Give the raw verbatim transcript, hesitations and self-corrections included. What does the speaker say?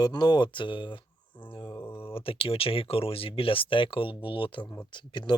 Одно от, е, от такі очаги корозії. Біля стекол було там, от, під.